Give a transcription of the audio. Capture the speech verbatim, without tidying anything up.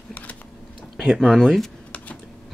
Hitmonlee.